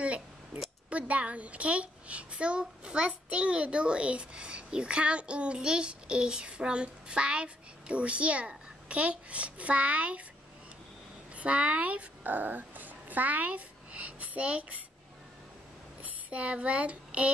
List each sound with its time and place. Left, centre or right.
0.8 s a child's voice: right
11.3 s a woman's voice: right
16.0 s speech: right